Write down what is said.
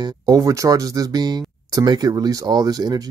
overcharges this being to make it release all this energy.